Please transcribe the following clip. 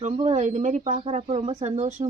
ரொம்ப இதுமாரி பார்க்குறப்ப ரொம்ப சந்தோஷம்.